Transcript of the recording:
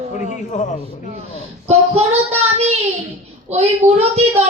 কখনো তো আমি ওই মূরতি।